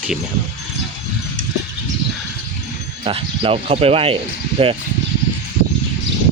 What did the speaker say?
ถิ่นนะครับ อ่ะเราเข้าไปไหว้เธอ